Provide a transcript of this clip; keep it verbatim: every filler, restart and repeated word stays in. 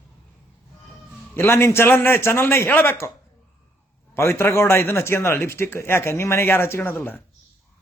ಇಲ್ಲ ನಿನ್ನ ಚಲನ್ ಚಾನಲ್ನಾಗ ಹೇಳಬೇಕು, ಪವಿತ್ರ ಗೌಡ ಇದನ್ನ ಹಚ್ಕೊಂಡಲ್ಲ ಲಿಪ್ಸ್ಟಿಕ್. ಯಾಕೆ ನಿಮ್ಮ ಮನೆಗೆ ಯಾರು ಹಚ್ಕೊಳೋದಿಲ್ಲ?